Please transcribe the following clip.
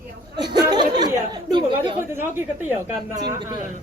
ก๋วยเตี๋ยวดูเหมือนว่าทุกคนจะชอบกินก๋วยเตี๋ยวกันนะ